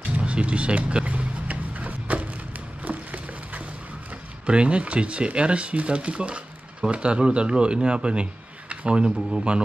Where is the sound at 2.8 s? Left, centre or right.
Right.